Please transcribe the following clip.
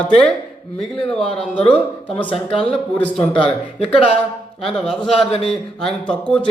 మిగిలిన వారందరూ తమ శంఖాలను పూరిస్తుంటారు. ఇక్కడ ఆయన రథసారథిని ఆయన తక్కువ.